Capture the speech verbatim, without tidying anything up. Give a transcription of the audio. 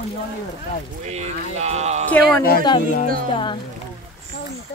Qué bonita vista.